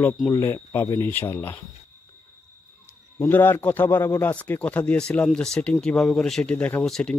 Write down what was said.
মূল্যে পাবেন ইনশাআল্লাহ। বন্ধুরা, আর কথা বাড়াবো না। আজকে কথা দিয়েছিলাম যে সেটিং কিভাবে করে সেটি দেখাবো। সেটিং।